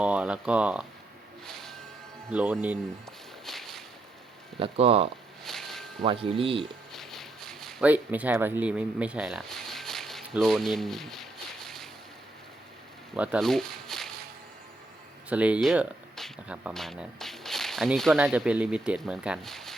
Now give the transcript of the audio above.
แล้วก็ โลนิน แล้วก็ วาคิลี่ เฮ้ย ไม่ใช่วาคิลี่ไม่ใช่ละ โลนิน วาตารุ สเลเยอร์นะครับ ประมาณนั้น อันนี้ก็น่าจะเป็น limited เหมือนกัน